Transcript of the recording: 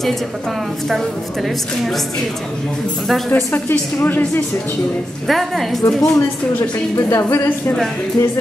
Потом второй в Тель-Авивском университете. Даже То есть фактически вы уже здесь учились? Да, я Вы здесь. Полностью уже как бы, да, выросли на